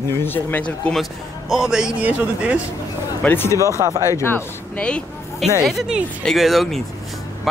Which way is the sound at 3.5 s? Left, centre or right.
Right.